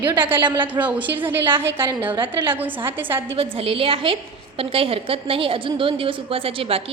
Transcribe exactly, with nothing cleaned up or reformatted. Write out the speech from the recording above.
Video टाकायला मला थोडा उशीर झालेला आहे, कारण नवरात्र लागून सहा ते सात दिवस झालेले आहेत, पण काही हरकत नाही, अजून दोन दिवस उपवासाचे बाकी.